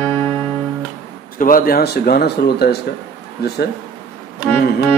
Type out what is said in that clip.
उसके बाद यहाँ से गाना शुरू होता है इसका, जैसे।